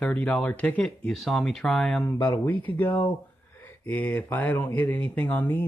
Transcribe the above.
$30 ticket. You saw me try them about a week ago. If I don't hit anything on these,